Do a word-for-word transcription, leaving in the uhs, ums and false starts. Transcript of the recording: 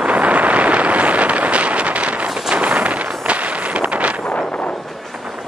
(no speech)